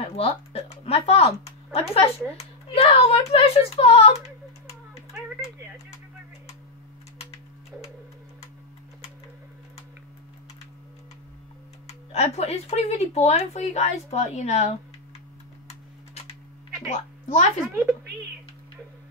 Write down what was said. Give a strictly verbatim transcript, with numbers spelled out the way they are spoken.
What? My farm. My precious. No, my precious farm. Where is it? I don't know where it is. I put. It's probably really boring for you guys, but you know, what life is.